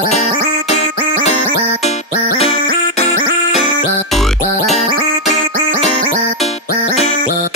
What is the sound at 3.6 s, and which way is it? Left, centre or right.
Music, centre.